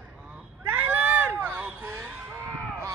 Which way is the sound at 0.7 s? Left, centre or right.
Right.